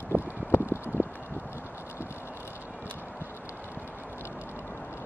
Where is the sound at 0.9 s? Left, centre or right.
Left.